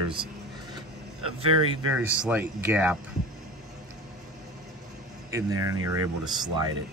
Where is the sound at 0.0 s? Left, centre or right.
Centre.